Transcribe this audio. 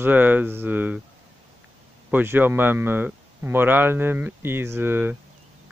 Z poziomem moralnym i z